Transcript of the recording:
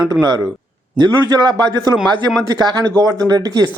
అంటున్నారు. నెల్లూరు జిల్లా బాధ్యతలు మాజీ మంత్రి కాకాణి గోవర్ధన్ రెడ్డికి.